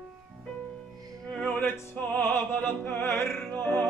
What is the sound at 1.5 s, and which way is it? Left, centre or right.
Music, left.